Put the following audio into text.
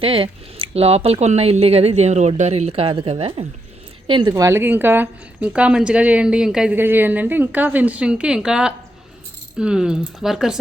అంటే లోపలికి ఉన్న ఇల్లు కదా, ఇదేం రోడ్డు ఇల్లు కాదు కదా. ఎందుకు వాళ్ళకి ఇంకా ఇంకా మంచిగా చేయండి, ఇంకా ఇదిగా చేయండి అంటే ఇంకా ఫినిషింగ్కి ఇంకా వర్కర్స్.